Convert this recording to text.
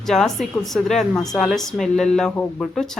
ಜಾಸ್ತಿ ಕುದಿಸಿದ್ರೆ ಅದು ಮಸಾಲೆ ಸ್ಮೆಲ್ಲೆಲ್ಲ ಹೋಗ್ಬಿಟ್ಟು.